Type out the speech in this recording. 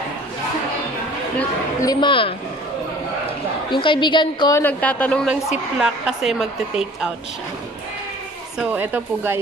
Lima. Yung kaibigan ko, nagtatanong ng Ziploc kasi magte-take out siya. So, eto po guys.